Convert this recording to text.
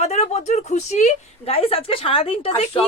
আমাদেরও প্রচুর খুশি গাইস। আজকে সারাদিনটা যে কি।